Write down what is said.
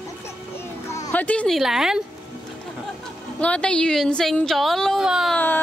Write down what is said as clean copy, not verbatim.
去 Disneyland，我哋完成咗咯喎。